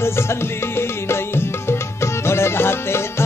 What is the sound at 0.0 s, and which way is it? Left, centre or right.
Music, left.